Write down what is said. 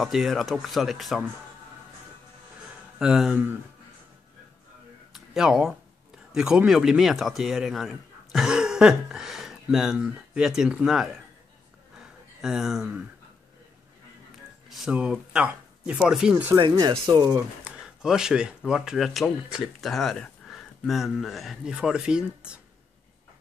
Tatuerat också liksom. Ja, det kommer ju att bli mer tatueringar. Men vet inte när. Så ja, ni får det fint så länge så hörs vi. Det vart rätt långt klipp det här. Men ni får det fint.